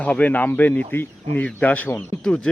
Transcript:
হবে, নামবে নীতি নির্দেশন। কিন্তু যে